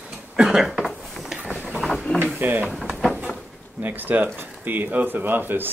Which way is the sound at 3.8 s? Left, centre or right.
Right.